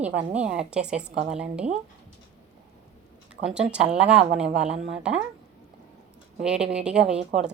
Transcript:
ఇవన్నీ యాడ్ చేసేసుకోవాలండి. కొంచెం చల్లగా అవ్వనివ్వాలన్నమాట, వేడి వేడిగా వేయకూడదు.